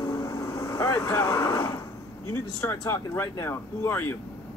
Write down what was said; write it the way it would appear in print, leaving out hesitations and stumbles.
All right, pal. You need to start talking right now. Who are you?